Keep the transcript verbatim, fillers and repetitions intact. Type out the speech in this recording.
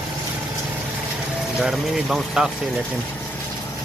गर्मी भी बहुत सख्त है, लेकिन।